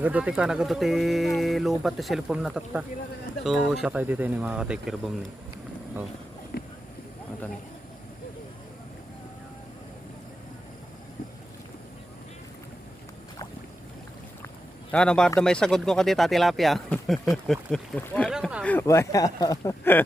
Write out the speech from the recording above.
Nagado ti ka, nagado ti lubat ti cellphone na tatta. So, siya tayo dito ni mga ka-take care bomb ni. Oh. Ito ni. Ano ba may sagod ko ka dito, tilapia? Wala na. Wala.